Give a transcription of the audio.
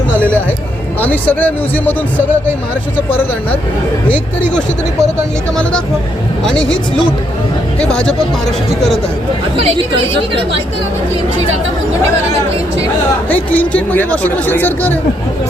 आलेले आहे. आम्ही सगळ्या म्युझियममधून सगळं काही महाराष्ट्राचं परत आणणार. एक तरी गोष्ट त्यांनी परत आणली का मला दाखवा. आणि हीच लूट हे भाजपत महाराष्ट्राची करत आहे. पण एकीकडे वायकरांना क्लीन चिट, आता मुनगंटीवारांना क्लीन चिट. हे क्लीन चिट म्हणजे वॉशिंग मशीन सरकार आहे.